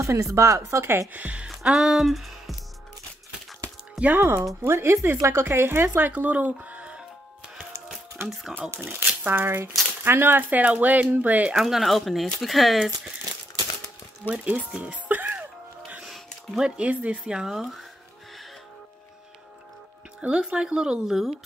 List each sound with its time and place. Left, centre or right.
0.0 s speech: right
1.1 s speech: right
1.6 s speech: centre
4.0 s speech: right
4.6 s speech: right
8.2 s speech: right
11.5 s speech: centre
14.3 s speech: right
14.8 s music: right
16.6 s speech: centre
20.2 s speech: centre